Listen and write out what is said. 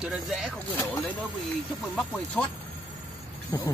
Cho nó dễ, không phải đổ lấy nó bị chốc bị móc bị sót.